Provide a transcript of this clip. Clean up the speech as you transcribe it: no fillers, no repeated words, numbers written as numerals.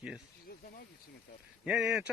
Jest. Za nogi trzymać. Nie, nie, nie.